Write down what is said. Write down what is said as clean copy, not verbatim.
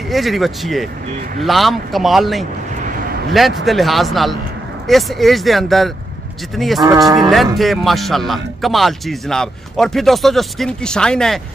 ये जी बच्ची है, लाम कमाल नहीं, लेंथ के लिहाज नाल इस एज के अंदर जितनी इस बच्ची की लेंथ है, माशाल्लाह कमाल चीज़ जनाब। और फिर दोस्तों, जो स्किन की शाइन है।